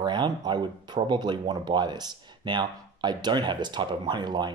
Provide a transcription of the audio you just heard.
Around, I would probably want to buy this. Now, I don't have this type of money lying